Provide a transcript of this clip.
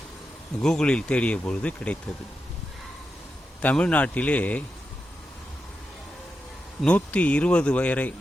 கூகுளில் தேடிய பொழுது கிடைத்தது. தமிழ்நாட்டிலே 120 வரை.